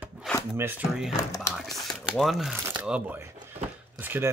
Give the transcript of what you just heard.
Mystery box one. Oh boy. This could end.